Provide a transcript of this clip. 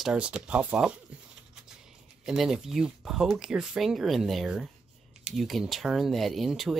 Starts to puff up. And then if you poke your finger in there, you can turn that into